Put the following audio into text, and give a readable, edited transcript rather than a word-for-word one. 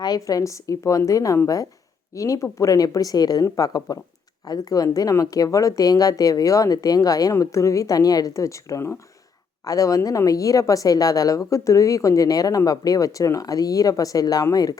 Hi friends, இப்போ வந்து நம்ம இனிப்பு பூரண் எப்படி செய்கிறதுன்னு பார்க்க போகிறோம். அதுக்கு வந்து நமக்கு எவ்வளோ தேங்காய் தேவையோ அந்த தேங்காயை நம்ம துருவி தனியாக எடுத்து வச்சுக்கிடணும். அதை வந்து நம்ம ஈரப்பசை இல்லாத அளவுக்கு துருவி கொஞ்சம் நேரம் நம்ம அப்படியே வச்சிடணும். அது ஈரப்பசை இல்லாமல்.